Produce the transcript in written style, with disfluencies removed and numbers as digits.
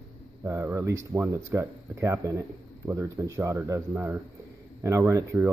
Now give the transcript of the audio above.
Or at least one that's got a cap in it, whether it's been shot or it doesn't matter. And I'll run it through.